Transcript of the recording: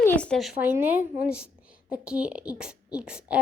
Jest też fajny, on jest taki XXL.